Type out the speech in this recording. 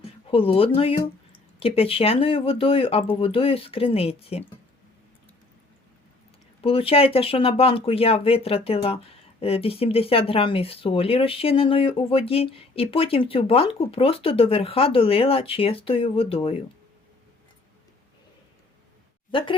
Холодною, кип'яченою водою або водою з криниці. Получається, що на банку я витратила 80 грамів солі, розчиненої у воді, і потім цю банку просто до верха долила чистою водою.